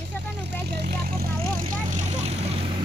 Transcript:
Misalkan upaya jaldi आपको पावो।